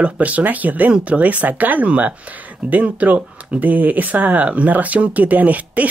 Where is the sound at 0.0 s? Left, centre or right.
Right.